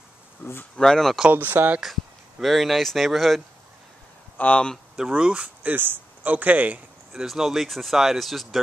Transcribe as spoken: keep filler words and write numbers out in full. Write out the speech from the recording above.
Right on a cul-de-sac. Very nice neighborhood. Um, the roof is okay. There's no leaks inside. It's just dirt.